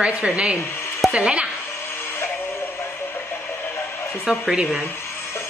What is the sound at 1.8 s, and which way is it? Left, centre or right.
Synthetic singing, left.